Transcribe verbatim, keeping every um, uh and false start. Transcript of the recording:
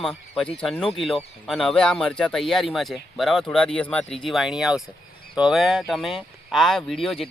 પછી છન્નું કિલો અને હવે આ મરચાં તૈયારીમાં છે, બરાબર? થોડા દિવસમાં ત્રીજી વાયણી આવશે. તો હવે તમે આ વિડીયો.